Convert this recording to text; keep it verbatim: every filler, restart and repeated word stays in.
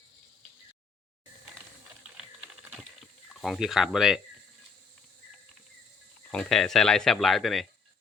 ของที่ขาดบ่ได้ ของแท้ใส่หลายแซ่บหลายตัวนี้